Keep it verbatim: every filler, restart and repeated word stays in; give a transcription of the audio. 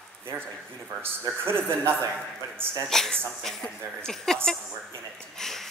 There's a universe. There could have been nothing, but instead there is something, and there is an us, and we're in it, and we're